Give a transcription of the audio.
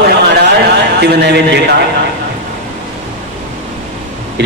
महाराज शिव नैवेद्य का।